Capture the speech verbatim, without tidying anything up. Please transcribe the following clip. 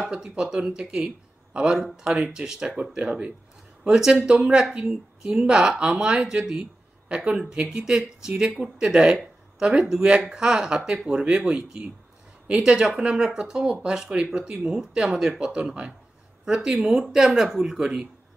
প্রতি পতন থেকেই আবার উত্থানের চেষ্টা করতে হবে। বলছেন তোমরা কিংবা আমায় যদি এখন ঢেকিতে চিড়ে কুটতে দেয় তবে দু এক ঘা হাতে পড়বে বই কি। এইটা যখন আমরা প্রথম অভ্যাস করি, প্রতি মুহূর্তে আমাদের পতন হয়, প্রতি মুহূর্তে আমরা ভুল করি।